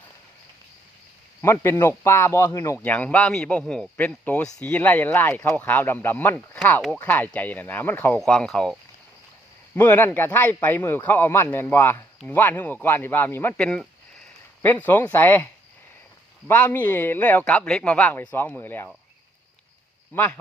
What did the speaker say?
มันเป็นนกป่าบ่คือนกหยังบ่าวมีบ่ฮู้ เป็นโตสีลายๆ ขาวๆ ดำๆ มันคาอกคาใจน่ะนะ มันเข้ากองเขา มื้อนั้นก็ถ่ายไป มื้อเขาเอามันแม่นบ่ มื้อวานหรือมื้อก่อนที่บ่าวมี มันเป็นสงสัย บ่าวมีเลยเอากับเหล็กมาวางไว้สองมื้อแล้ว มา